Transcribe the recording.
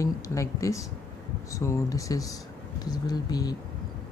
Like this. So this will be.